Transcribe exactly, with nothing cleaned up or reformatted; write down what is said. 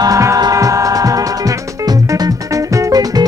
(no speech)